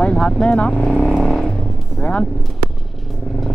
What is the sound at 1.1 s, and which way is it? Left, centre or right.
Vehicle, centre.